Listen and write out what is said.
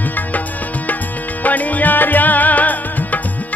पणियारिया।